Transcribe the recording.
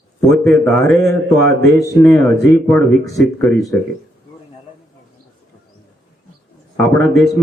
પોતે ધારે તો આ દેશને હજી પણ વિકસિત કરી શકે. આપણા દેશમાં.